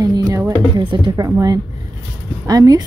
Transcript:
And you know what? Here's a different one. I'm used